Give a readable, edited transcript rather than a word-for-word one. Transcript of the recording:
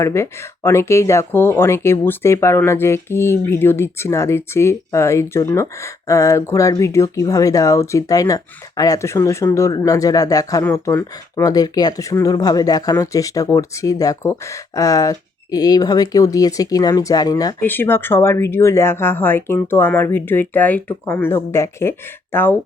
পারবে। অনেকেই দেখো, অনেকেই বুঝতেই পারো না যে কি ভিডিও দিচ্ছি না দিচ্ছি, এর জন্য ঘোরার ভিডিও কিভাবে দেওয়া উচিত, তাই না? আর এত সুন্দর সুন্দর নাজারা দেখার মতন তোমাদেরকে এত সুন্দরভাবে দেখানোর চেষ্টা করছি। দেখো, এইভাবে কেউ দিয়েছে কিনা আমি জানি না। বেশিরভাগ সবার ভিডিও দেখা হয়, কিন্তু আমার ভিডিওটা একটু কম লোক দেখে, তাও।